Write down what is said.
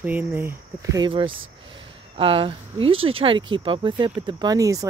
Between the pavers. We usually try to keep up with it, but the bunnies